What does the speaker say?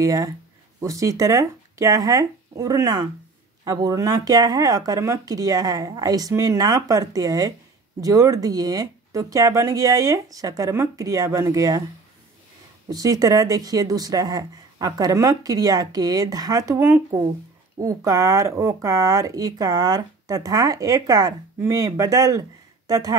गया। उसी तरह क्या है? उड़ना। अब उड़ना क्या है? अकर्मक क्रिया है। इसमें ना प्रत्यय जोड़ दिए तो क्या बन गया? ये सकर्मक क्रिया बन गया। उसी तरह देखिए दूसरा है, अकर्मक क्रिया के धातुओं को उकार, ओकार, इकार तथा एकार में बदल तथा।